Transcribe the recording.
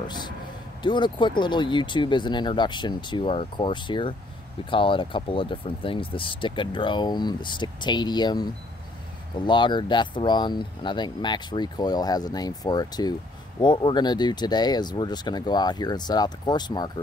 Doing a quick little YouTube as an introduction to our course here. We call it a couple of different things: the Stickadrome, the Stick-tadium, the Logger Death Run, and I think Max Recoil has a name for it too. What we're going to do today is we're just going to go out here and set out the course markers.